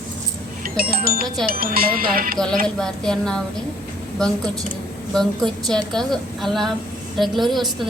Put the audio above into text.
Petrol బంక్లో చేస్తుండగా గొల్లవల్లి భారతి అన్న ఆవిడ బంక్ వచ్చింది. బంక్ వచ్చాక అలా రెగ్యులర్గా వస్తుంది.